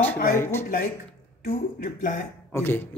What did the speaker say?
I would like to reply. Okay.